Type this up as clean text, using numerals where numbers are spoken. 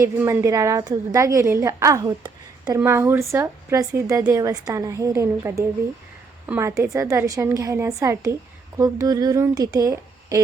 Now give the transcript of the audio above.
देवी मंदिराला सुद्धा गेलेलो आहोत. तर माहूरचं प्रसिद्ध देवस्थान आहे रेणुका देवी मातेचं दर्शन घेण्यासाठी खूप दूरदूरून तिथे.